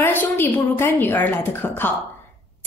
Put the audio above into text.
然，兄弟不如干女儿来的可靠。